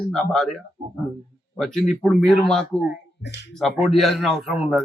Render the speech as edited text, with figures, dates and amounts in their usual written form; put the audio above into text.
నా భార్య వచ్చింది. ఇప్పుడు మీరు మాకు సపోర్ట్ చేయాల్సిన అవసరం ఉన్నది.